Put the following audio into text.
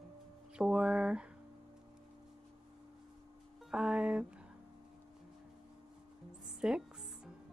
4, 5, 6.